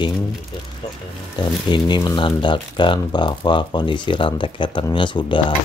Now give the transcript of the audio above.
Dan ini menandakan bahwa kondisi rantai ketengnya sudah